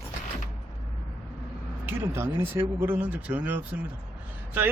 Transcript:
기름 당연히 새고 그런 흔적 전혀 없습니다. 자.